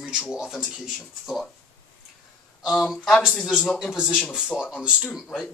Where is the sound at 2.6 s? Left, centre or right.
Centre.